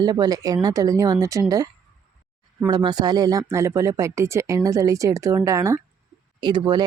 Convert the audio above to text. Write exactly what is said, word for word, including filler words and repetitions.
നല്ലപോലെ എണ്ണ തെളിഞ്ഞ് വന്നിട്ടുണ്ട്. നമ്മുടെ മസാലയെല്ലാം നല്ലപോലെ പറ്റിച്ച് എണ്ണ തെളിച്ചെടുത്തുകൊണ്ടാണ് ഇതുപോലെ.